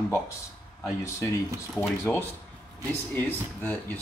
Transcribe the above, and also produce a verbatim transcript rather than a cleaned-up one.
Unbox a Yasuni Sport Exhaust. This is the